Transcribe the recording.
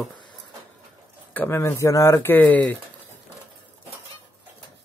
Cabe mencionar que